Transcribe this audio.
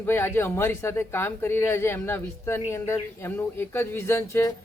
ભાઈ આજે અમારી સાથે કામ કરી રહ્યા છે. એમના વિસ્તારની અંદર એમનું એક જ વિઝન છે.